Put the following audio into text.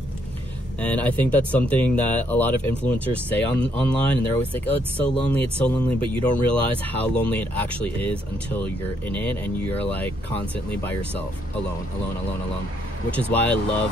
And I think that's something that a lot of influencers say online, and they're always like, oh, it's so lonely, it's so lonely, but you don't realize how lonely it actually is until you're in it and you're like constantly by yourself, alone, alone, alone, alone, which is why I love